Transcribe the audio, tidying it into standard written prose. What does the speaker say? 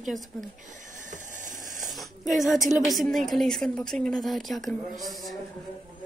कैसे बने। गाइस आज के लिए बस इतना ही, खाली इसका अनबॉक्सिंग करना था, क्या करूँ बस।